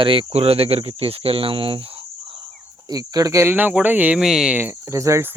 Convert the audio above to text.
కుర్ర దగ్గరికి తీసుకెళ్ళినాము. ఇక్కడికి వెళ్ళినా కూడా ఏమీ రిజల్ట్స్.